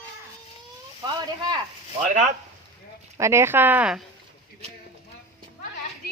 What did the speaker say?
ขอสวัสดีค่ะ สวัสดีครับ สวัสดีค่ะ